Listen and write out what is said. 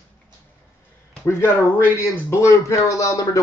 We've got a Radiance Blue parallel number to